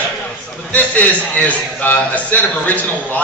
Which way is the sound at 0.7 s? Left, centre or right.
Centre.